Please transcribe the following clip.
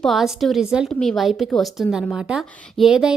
Positive result మీ వైపుకి వస్తుందన్నమాట. ఏదైనా.